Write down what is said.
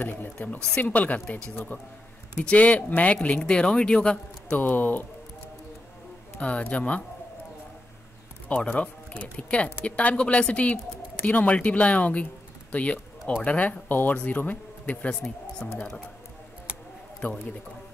लिख लेते हैं हम लोग, सिंपल करते हैं चीज़ों को। नीचे मैं एक लिंक दे रहा हूँ वीडियो का, तो जमा ऑर्डर ऑफ के, ठीक है। ये टाइम कॉम्प्लेक्सिटी तीनों मल्टीप्लाई होगी, तो ये ऑर्डर है और ज़ीरो में डिफरेंस नहीं समझ आ रहा था, तो ये देखो।